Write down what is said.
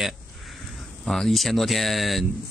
啊，1000多天。